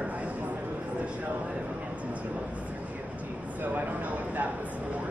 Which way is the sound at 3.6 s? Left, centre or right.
Right.